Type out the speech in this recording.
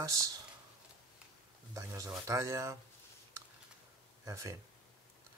Daños de batalla, en fin.